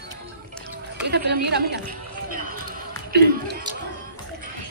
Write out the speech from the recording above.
Ita pelo mira, mira.